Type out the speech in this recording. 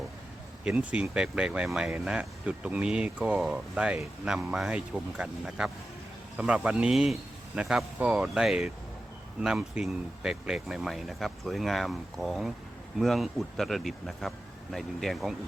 เห็นสิ่งแปลกๆใหม่ๆนะจุดตรงนี้ก็ได้นำมาให้ชมกันนะครับ สำหรับวันนี้นะครับก็ได้ นำสิ่งแปลกๆใหม่ๆนะครับ สวยงามของเมืองอุตรดิตถ์นะครับ ในดินแดนของอุ